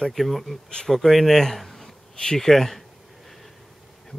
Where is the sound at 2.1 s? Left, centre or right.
Centre.